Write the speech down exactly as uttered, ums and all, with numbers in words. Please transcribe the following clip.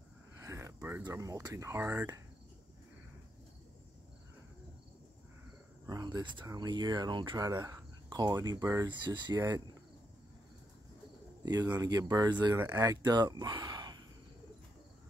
Yeah, birds are molting hard. Around this time of year, I don't try to call any birds just yet. You're gonna get birds that are gonna act up.